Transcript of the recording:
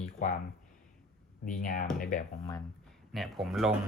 ความ ดีงามในแบบของมัน เนี่ยผมลง